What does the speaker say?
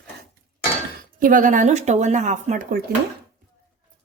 ಇವಾಗ ನಾನು ಸ್ಟವನ್ನು ಆಫ್ ಮಾಡ್ಕೊಳ್ತೀನಿ.